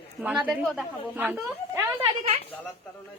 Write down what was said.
ওনাদেরকেও দেখাবো। মান্টু, এমন তো এদিকে আয়।